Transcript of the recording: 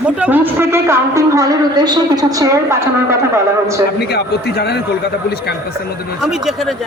নিচ থেকে কাউন্টিং হলের উদ্দেশ্যে কিছু চেয়ার পাঠানোর কথা বলা হচ্ছে। আপনি কি আপত্তি জানালেন? কলকাতা পুলিশ ক্যাম্পাসের মধ্যে রয়েছে। আমি যেখানে।